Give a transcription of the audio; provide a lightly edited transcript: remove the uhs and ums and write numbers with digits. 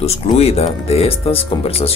Excluida de estas conversaciones.